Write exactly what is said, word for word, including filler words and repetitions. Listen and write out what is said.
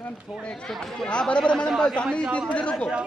थोड़ा एक हाँ बराबर है मैडम, सामने ही इधर रुको।